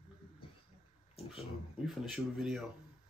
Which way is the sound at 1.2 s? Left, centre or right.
Left.